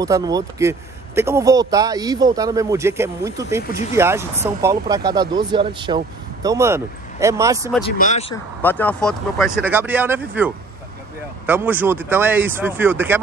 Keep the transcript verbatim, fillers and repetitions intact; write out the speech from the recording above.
Voltar no outro, porque tem como voltar e voltar no mesmo dia, que é muito tempo de viagem de São Paulo pra cá, dá doze horas de chão. Então, mano, é marcha em cima de marcha. Bater uma foto com meu parceiro Gabriel, né, Fifio? Gabriel. Tamo junto. Então é isso, Fifio. Quer